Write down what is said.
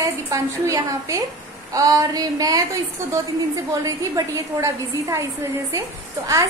दीपांशु यहाँ पे, और मैं तो इसको 2-3 दिन से बोल रही थी, बट ये थोड़ा बिजी था इस वजह से। तो आज